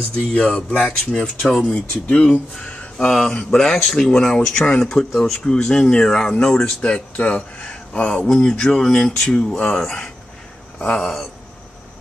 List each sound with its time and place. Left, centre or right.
0.3 s speech: left
3.0 s speech: centre
4.9 s speech: centre
5.4 s speech: centre
6.9 s speech: left; by 11.2 s centre